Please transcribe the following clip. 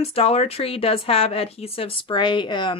Dollar Tree does have adhesive spray.